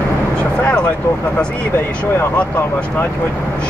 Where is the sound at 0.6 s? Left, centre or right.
Centre.